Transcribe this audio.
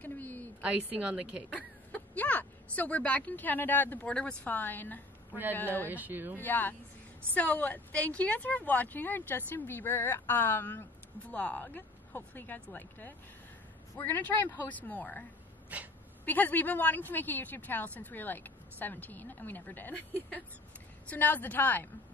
Gonna be icing on the cake. Yeah. So we're back in Canada. The border was fine. We're We had no issue. Yeah. So thank you guys for watching our Justin Bieber vlog. Hopefully you guys liked it. We're gonna try and post more because we've been wanting to make a YouTube channel since we were like 17 and we never did. Yes. So now's the time.